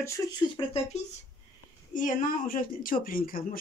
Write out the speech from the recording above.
Чуть-чуть протопить, и она уже тепленькая.